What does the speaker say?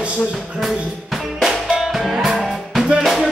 This isn't crazy. You better.